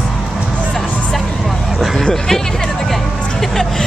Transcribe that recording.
So that's the second one. You're getting ahead of the game.